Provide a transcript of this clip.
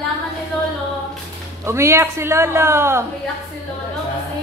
Nalaman ni Lolo. Umiyak si Lolo. Umiyak si Lolo kasi.